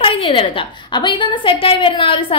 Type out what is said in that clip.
Fry ചെയ്തെടുക്കാം. അപ്പൊ ഇതൊന്ന് സെറ്റായി വരുന്ന ആ ഒരു